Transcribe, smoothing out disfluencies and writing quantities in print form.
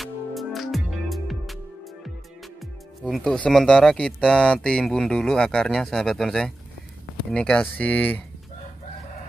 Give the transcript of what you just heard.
Untuk sementara kita timbun dulu akarnya sahabat bonsai. Ini kasih